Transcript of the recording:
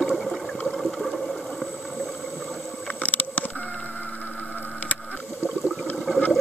(no speech)